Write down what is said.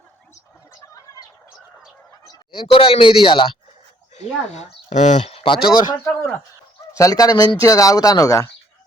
ఏం కూరలు మీది ఇవాళ? పచ్చకూర. చలికాడ మంచిగా కాగుతానుగా.